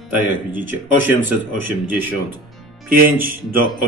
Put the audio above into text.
Tak jak widzicie, 885 do